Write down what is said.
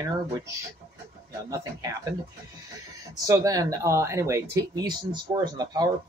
Which, you know, nothing happened. So then, anyway, Tate Leeson scores on the power